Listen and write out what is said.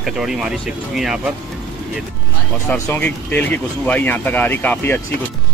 कचौड़ी हमारी सिक चुकी है यहाँ पर ये, और सरसों की तेल की खुशबू भाई यहाँ तक आ रही, काफ़ी अच्छी खुशबू।